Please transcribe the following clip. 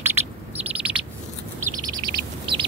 (no speech)